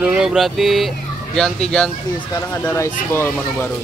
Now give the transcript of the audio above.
Dulu berarti ganti-ganti, sekarang ada rice bowl menu baru.